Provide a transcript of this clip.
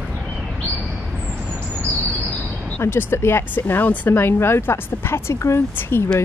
I'm just at the exit now onto the main road. That's the Pettigru Tea Room.